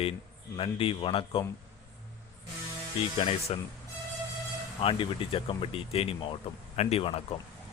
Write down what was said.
நன்றி, வணக்கம். பி. கணேசன், ஆண்டிப்பட்டி, ஜக்கம்பட்டி, தேனி மாவட்டம். நன்றி, வணக்கம்.